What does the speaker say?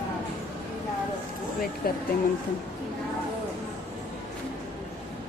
Weight करते मंथन.